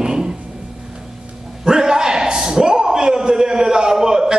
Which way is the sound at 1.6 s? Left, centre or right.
Right.